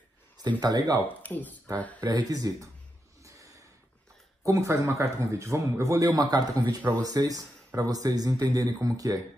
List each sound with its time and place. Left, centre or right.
0.4 s speech: right
1.2 s speech: left
2.0 s speech: right
3.3 s a sound: right
4.5 s speech: right